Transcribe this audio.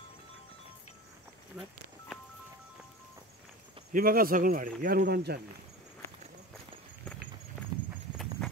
ही बघा सगळवाडी या रोडान चालली.